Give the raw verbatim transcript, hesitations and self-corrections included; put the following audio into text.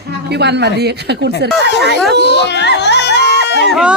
พี่วันสวัสดีค่ะคุณสริ โอ้